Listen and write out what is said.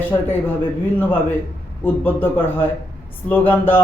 বেসরকারিভাবে বিভিন্নভাবে উদ্বুদ্ধ করা হয়, স্লোগান দেওয়া।